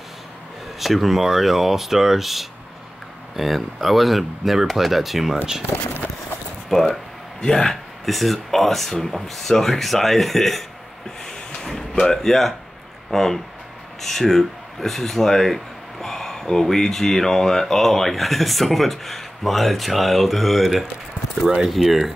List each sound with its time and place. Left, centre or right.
0.7 s speech: centre
6.7 s speech: centre
7.4 s speech: centre
8.0 s speech: centre
11.2 s a sound: centre
13.1 s speech: centre